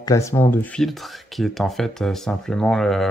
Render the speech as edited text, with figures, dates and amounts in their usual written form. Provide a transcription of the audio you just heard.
Placement de filtre qui est en fait simplement